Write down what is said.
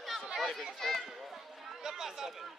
Se pare că jucați ceva. Dă pas, Albert!